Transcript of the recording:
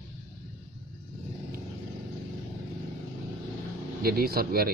Jadi software